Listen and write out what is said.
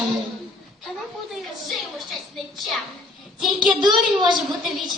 Скажи йому щось нечемне. Тільки дурень може бути вічно.